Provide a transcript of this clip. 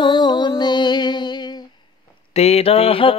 ने। तेरा हक।